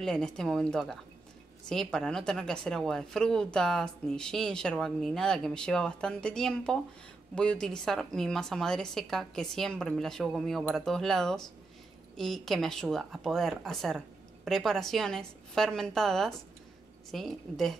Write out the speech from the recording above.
En este momento acá, ¿sí? Para no tener que hacer agua de frutas, ni gingerbread, ni nada que me lleva bastante tiempo, voy a utilizar mi masa madre seca, que siempre me la llevo conmigo para todos lados y que me ayuda a poder hacer preparaciones fermentadas, ¿sí?